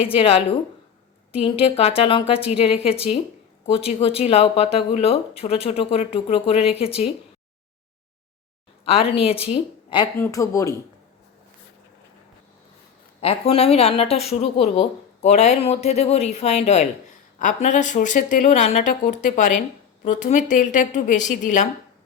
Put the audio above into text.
সাইজের আলু, 3টে কাঁচা লঙ্কা চিড়ে রেখেছি, কচি কচি লাউ পাতাগুলো ছোট ছোট করে টুকরো করে রেখেছি, আর নিয়েছি এক মুঠো বড়ি। এখন আমি রান্নাটা শুরু করব। কড়াইয়ের মধ্যে দেব রিফাইন্ড অয়েল। আপনারা সর্ষের তেলও রান্নাটা করতে পারেন। প্রথমে তেলটা একটু বেশি দিলাম।